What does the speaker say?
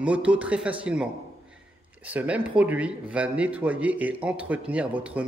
Moto très facilement. Ce même produit va nettoyer et entretenir votre